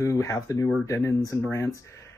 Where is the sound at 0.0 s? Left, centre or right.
Left.